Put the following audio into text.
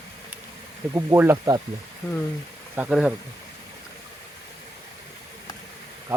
हे खूप गोड लागतं आतलं, साखरेसारखं.